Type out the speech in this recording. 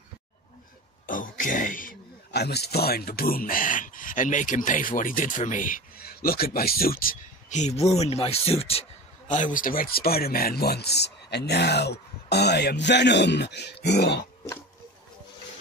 Okay, I must find Baboon Man and make him pay for what he did for me. Look at my suit. He ruined my suit. I was the Red Spider-Man once, and now I am Venom! Ugh.